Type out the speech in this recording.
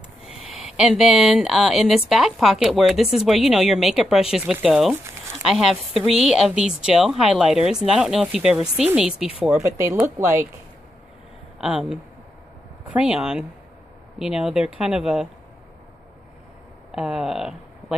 And then in this back pocket, where this is where, you know, your makeup brushes would go, I have three of these gel highlighters. And I don't know if you've ever seen these before, but they look like crayon. You know, they're kind of a like